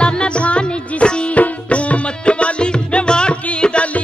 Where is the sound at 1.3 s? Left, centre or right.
Left.